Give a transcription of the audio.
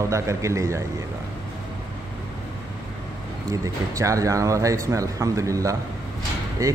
सौदा करके ले जाइएगा। ये देखिए 4 जानवर है इसमें अल्हम्दुलिल्लाह। एक।